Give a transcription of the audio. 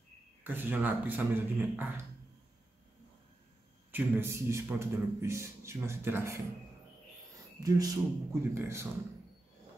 Quand ces gens-là ont pris ça, ils ont dit, mais ah, Dieu merci, je suis pas entré dans le bus. Sinon, c'était la fin. Dieu sauve beaucoup de personnes.